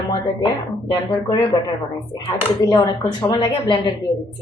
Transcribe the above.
ময়দা দিয়ে ব্লেন্ডার করে ব্যাটার বানাইছি। হাত দিয়ে দিলে অনেকক্ষণ সময় লাগে, ব্লেন্ডার দিয়ে দিচ্ছি।